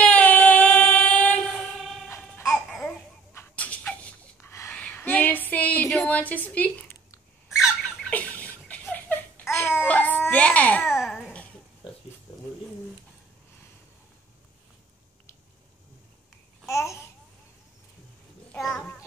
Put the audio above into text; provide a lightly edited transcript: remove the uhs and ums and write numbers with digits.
You say you don't want to speak? What's that? Tak speak kat mulut dia.